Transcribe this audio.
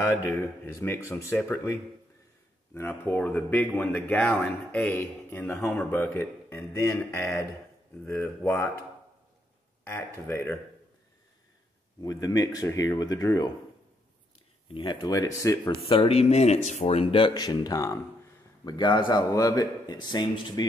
I do is mix them separately. Then I pour the big one, the gallon A, in the Homer bucket, and then add the white activator with the mixer here with the drill. And you have to let it sit for 30 minutes for induction time. But guys, I love it. It seems to be